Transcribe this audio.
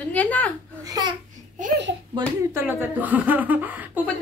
Dun nga na. Baliw talaga to. Pupunta.